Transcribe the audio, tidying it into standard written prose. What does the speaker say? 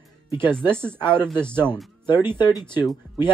Because this is out of this zone. 30-32, we